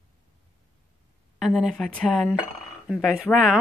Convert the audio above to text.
And then if I turn them both round,